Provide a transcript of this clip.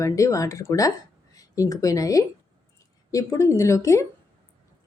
Water కూడా ఇంకిపోయినాయి. ఇప్పుడు ఇందులోకి